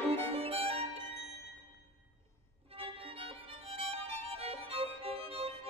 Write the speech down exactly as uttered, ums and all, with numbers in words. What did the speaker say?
(no speech)